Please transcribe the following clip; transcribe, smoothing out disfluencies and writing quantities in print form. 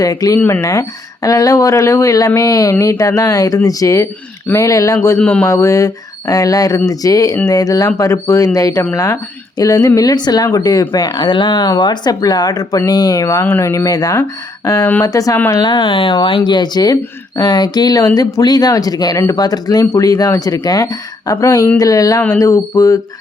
Clean பண்ணேன். அதனால் ஓரளவு எல்லாமே நீட்டாக தான் இருந்துச்சு. மேலே எல்லாம் கோதுமை மாவு எல்லாம் இருந்துச்சு. இந்த இதெல்லாம் பருப்பு, இந்த ஐட்டம்லாம். இதில் வந்து மில்லட்ஸ் எல்லாம் கொட்டி வைப்பேன். அதெல்லாம் வாட்ஸ்அப்பில் ஆர்டர் பண்ணி வாங்கணும் இனிமேல் தான். மற்ற சாமான்லாம் வாங்கியாச்சு. கீழே வந்து புளி தான் வச்சுருக்கேன். ரெண்டு பாத்திரத்துலேயும் புளி தான் வச்சுருக்கேன். அப்புறம் இதிலெல்லாம் வந்து உப்பு.